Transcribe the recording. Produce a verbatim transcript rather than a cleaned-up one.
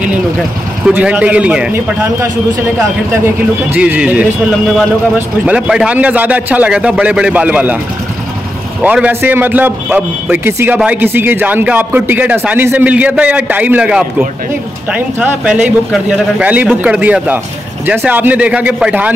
के लिए लुक है। कुछ घंटे के लिए है। नहीं, पठान का शुरू से लेकर आखिर तक एक ही लुक है। जी जी जी। इसमें लंबे बालों का बस कुछ मतलब पठान का ज़्यादा अच्छा लगा था, बड़े बड़े बाल वाला। और वैसे मतलब अब किसी का भाई किसी की जान का आपको टिकट आसानी से मिल गया था या टाइम लगा आपको? नहीं, टाइम था, पहले ही बुक कर दिया था। पहले ही बुक कर दिया था। जैसे आपने देखा कि पठान।